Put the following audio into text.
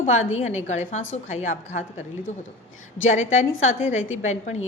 બાંધી અને ગળે ફાંસો ખાઈ આપઘાત કરી લીધો હતો, જ્યારે તેની સાથે રહેતી બહેનપણીએ.